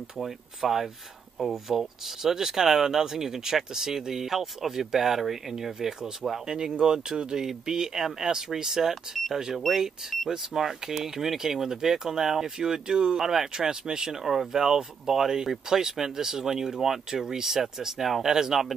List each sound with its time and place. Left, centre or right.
0.2 s speech: centre
6.4 s speech: right
13.2 s speech: centre
13.7 s speech: right
14.2 s speech: centre